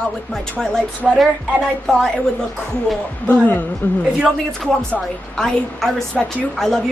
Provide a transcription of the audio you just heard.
With my Twilight sweater, and I thought it would look cool, but if you don't think it's cool, I'm sorry. I respect you. I love you.